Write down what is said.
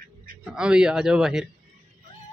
हाँ भैया, आ जाओ बाहर।